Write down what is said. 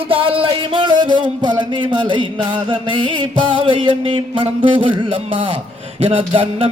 தலை முழுகும் பழனி மலை நாதனை பாவை எண்ணி மணந்து கொள்ளம்மா என தன்னம்.